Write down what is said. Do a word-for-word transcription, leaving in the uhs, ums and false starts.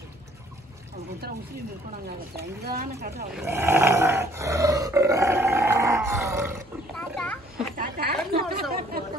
ಅವ್ರಿಗೊಂಥರ ಉಸಿರು ಹಿಡ್ಕೊಂಡಂಗಾಗುತ್ತೆ, ನಿಧಾನಕ್ಕಾದ್ರೆ ಅವ್ರಿಗೆ.